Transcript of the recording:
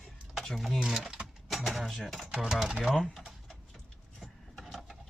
Ciągnijmy na razie to radio.